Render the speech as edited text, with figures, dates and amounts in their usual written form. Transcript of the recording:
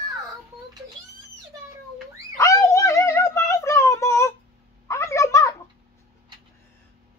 Mama, please, I don't want I don't want to hear your mouth, Llama. I'm your mama.